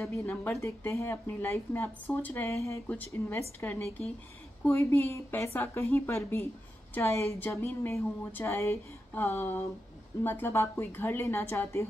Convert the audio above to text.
जब ये नंबर देखते हैं अपनी लाइफ में आप सोच रहे हैं कुछ इन्वेस्ट करने की, कोई भी पैसा कहीं पर भी, चाहे ज़मीन में हो, चाहे मतलब आप कोई घर लेना चाहते।